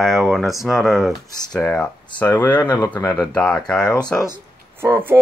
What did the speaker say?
Ale and it's not a stout. So we're only looking at a dark ale. So for a